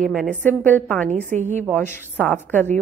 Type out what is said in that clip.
ये मैंने सिंपल पानी से ही वॉश साफ कर रही हूँ।